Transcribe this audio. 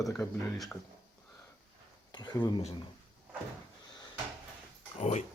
Така біля ліжка. Трохи вимазана. Ой.